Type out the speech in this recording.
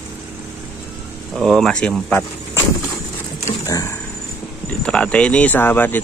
Oh, masih 4. Nah, di Terate ini sahabat, di